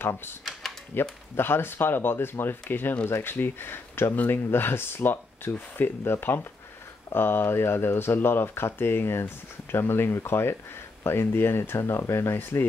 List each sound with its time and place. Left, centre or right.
0.0 s speech: left